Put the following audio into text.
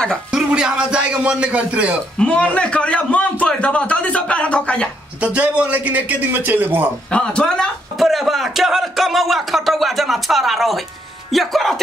दूर बुढ़िया हमरा जाए के मन नहीं करत रहे। मन नहीं करिया मन तोड़ देबा, जल्दी से पैर धोकाया। तो जइबो लेकिन एके दिन में चल एबो हम। हां जो ना परे बा केहन कमौआ खटौआ जना छड़ा रहे ये करत।